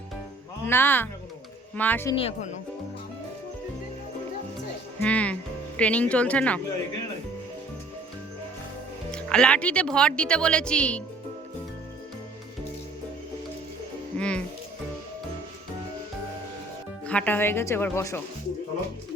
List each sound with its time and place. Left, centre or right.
0.6 s speech: centre
2.1 s speech: left
4.9 s speech: centre
9.1 s a woman's voice: centre
14.2 s speech: centre
17.1 s speech: centre